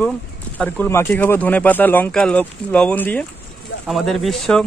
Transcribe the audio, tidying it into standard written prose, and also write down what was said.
আর কুল মাখিয়ে খাবো ধনে পাতা, লঙ্কা, লবণ দিয়ে। আমাদের বিশ্ব।